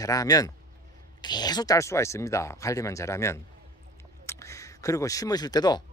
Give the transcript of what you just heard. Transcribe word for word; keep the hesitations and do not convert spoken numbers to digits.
잘하면 계속 딸 수가 있습니다. 관리만 잘하면. 그리고 심으실 때도.